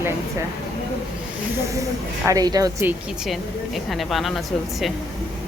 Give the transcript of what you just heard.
ল্যাংচা। আর এইটা হচ্ছে এই কিচেন, এখানে বানানো চলছে।